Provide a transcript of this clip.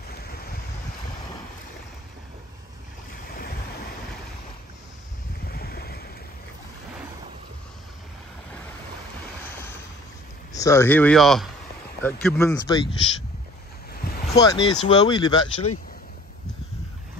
So here we are at Goodman's Beach, quite near to where we live actually.